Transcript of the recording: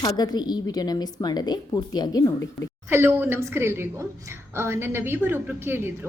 ಹಾಗಾದರೆ ಈ ವಿಡಿಯೋನ ಮಿಸ್ ಮಾಡದೆ ಪೂರ್ತಿಯಾಗಿ ನೋಡಿ. ಹಲೋ, ನಮಸ್ಕಾರ ಎಲ್ರಿಗೂ. ನನ್ನ ವೀವರ್ ಒಬ್ಬರು ಕೇಳಿದರು.